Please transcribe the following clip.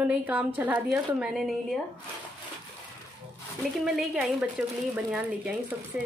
नहीं काम चला दिया तो मैंने नहीं लिया, लेकिन मैं लेके आई हूँ बच्चों के लिए बनियान लेके आई हूँ। सबसे।